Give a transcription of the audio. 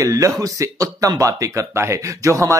लहू से उत्तम बातें करता है, जो हमारे।